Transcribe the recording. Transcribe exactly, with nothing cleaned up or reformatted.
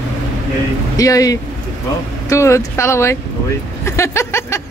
E aí? E aí? Tudo bom? Tudo. Fala oi. Oi.